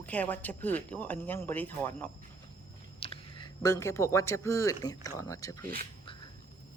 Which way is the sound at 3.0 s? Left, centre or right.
Centre.